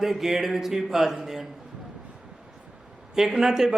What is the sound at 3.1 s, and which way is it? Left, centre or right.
Speech, centre.